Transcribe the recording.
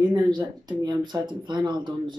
Yeniden düzelttim. Yarım saatim falan aldı onu.